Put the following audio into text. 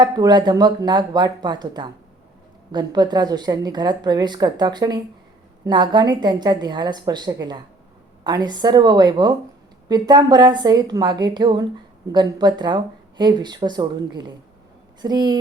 पिवळा धमक नाग वाट पाहत होता. गणपतराव जोशांनी घरात प्रवेश करताक्षणी नागाने त्यांच्या देहाला स्पर्श केला आणि सर्व वैभव पितांबरासहित मागे ठेवून गणपतराव हे विश्व सोडून गेले. श्री.